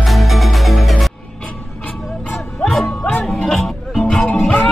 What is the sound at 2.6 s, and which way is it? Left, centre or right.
Music, centre.